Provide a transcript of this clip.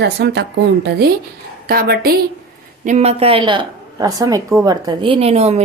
రసం తక్కువ ఉంటుంది కాబట్టి నిమ్మకాయల రసం ఎక్కువ పడుతుంది. నేను.